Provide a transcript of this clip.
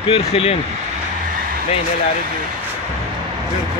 40 ilin meynələridir. 40.